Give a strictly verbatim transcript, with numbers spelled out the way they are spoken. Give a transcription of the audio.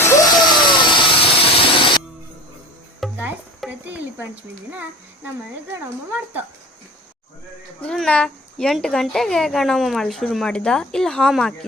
Guys, ಪ್ರತಿ ಇಲ್ಲಿ ಪಂಚಮಿ ದಿನ ನಮ್ಮ ಮನೆ ಗಣಹೋಮ ಮಾಡ್ತಾವ. ಇದನ್ನ ಎಂಟು ಗಂಟೆಗೆ ಗಣಹೋಮ ಮಾಡಲು ಶುರು ಮಾಡಿದ. ಇಲ್ಲಿ ಹೋಮ ಹಾಕಿ.